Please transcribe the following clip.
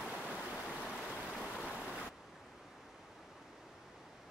(no speech)